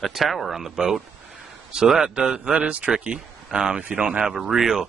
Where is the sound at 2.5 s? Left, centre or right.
Right.